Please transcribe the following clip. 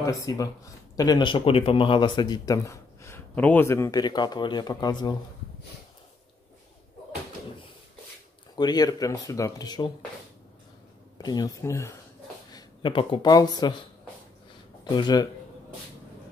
Спасибо. Лена Шаколе помогала садить там розы, мы перекапывали, я показывал. Курьер прям сюда пришел. Принес мне. Я покупался. Тоже.